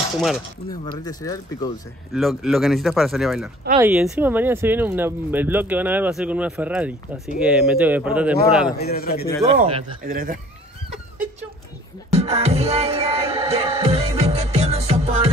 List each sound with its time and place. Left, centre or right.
0.9 s speech: centre
2.1 s speech: centre
8.7 s a man's voice: left
9.4 s speech: centre
12.1 s music: centre